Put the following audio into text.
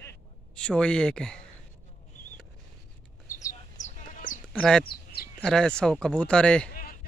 شو ہی ہے کہ 300 کبوتر ہے۔